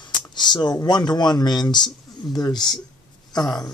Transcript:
So 1-to-1 means there's